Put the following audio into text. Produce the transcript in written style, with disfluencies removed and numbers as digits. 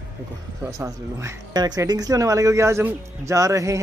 रुको थोड़ा सांस ले लूँ मैं। यार एक्साइटिंग इसलिए होने वाला है क्योंकि आज हम जा रहे हैं।